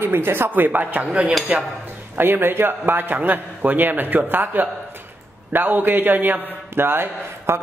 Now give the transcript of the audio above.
Thì mình sẽ sóc về ba trắng cho anh em xem. Anh em thấy chưa? Ba trắng này của anh em này, chuẩn xác chưa? Đã ok cho anh em. Đấy. Hoặc.